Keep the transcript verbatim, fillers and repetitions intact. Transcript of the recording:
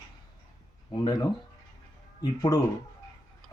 ఉండెను. ఇప్పుడు.